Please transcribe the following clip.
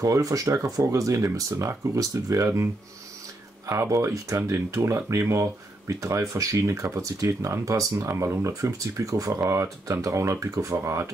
Coil-Verstärker vorgesehen, der müsste nachgerüstet werden. Aber ich kann den Tonabnehmer mit drei verschiedenen Kapazitäten anpassen. Einmal 150 Picofarad, dann 300 Picofarad